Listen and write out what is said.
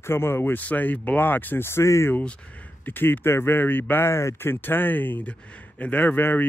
Come up with safe blocks and seals to keep their very bad contained and their very